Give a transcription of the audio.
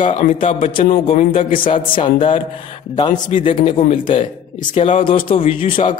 का अमिताभ बच्चन और गोविंदा के साथ शानदार डांस भी देखने को मिलता है। इसके अलावा दोस्तों विजू शाह।